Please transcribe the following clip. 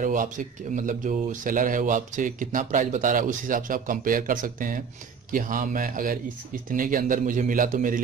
वो आपसे मतलब जो सेलर है वो आपसे कितना प्राइस बता रहा है, उस हिसाब से आप कंपेयर कर सकते हैं कि हाँ मैं अगर इस इतने के अंदर मुझे मिला तो मेरे।